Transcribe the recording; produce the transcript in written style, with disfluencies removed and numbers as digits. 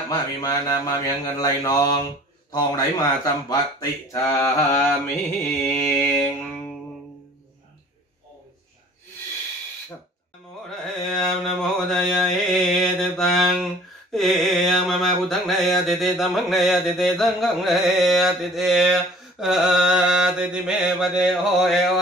มามีมานามามีเงินไหลนอง ทองไหลมา sampaṭicchāmi. Namo taya iti taṃ mama buddhaṃ nayatiti dhammaṃ nayatiti saṅghaṃ nayatiti. Atithi me pate ho.